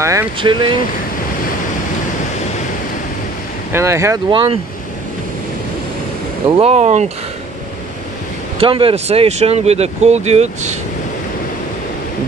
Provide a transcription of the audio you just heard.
I am chilling, and I had one long conversation with a cool dude.